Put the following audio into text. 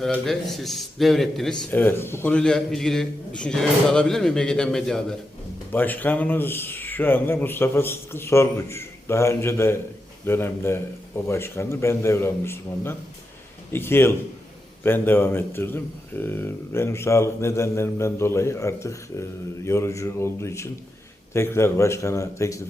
Herhalde siz devrettiniz. Evet. Bu konuyla ilgili düşüncelerinizi alabilir miyim Ege'den Medya Haber? Başkanımız şu anda Mustafa Sıtkı Sorguç. Daha önce de dönemde o başkandı. Ben devralmıştım ondan. 2 yıl ben devam ettirdim. Benim sağlık nedenlerimden dolayı artık yorucu olduğu için tekrar başkana teklif